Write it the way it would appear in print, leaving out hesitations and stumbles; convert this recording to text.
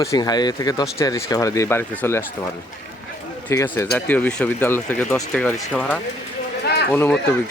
Singh highway থেকে 10 টাকা রিক্সা ভাড়া দিয়ে বাড়িতে চলে আসতে পারবে। ঠিক আছে, জাতীয় বিশ্ববিদ্যালয় থেকে 10 টাকা রিক্সা ভাড়া, অনুমতি।